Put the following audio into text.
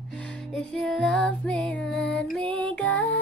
If you love me, let me go.